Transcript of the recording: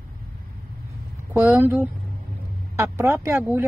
Quando a própria agulha